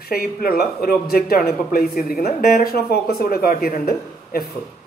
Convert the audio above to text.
ഷേപ്പിലുള്ള ഒരു ഒബ്ജക്റ്റാണ് ഇപ്പോൾ പ്ലേസ് ചെയ്തിരിക്കുന്നത്. Direction of focus ഇവിടെ കാട്ടിയിട്ടുണ്ട് എഫ്.